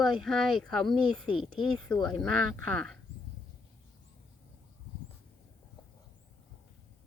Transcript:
วยให้เขามีสีที่สวยมากค่ะ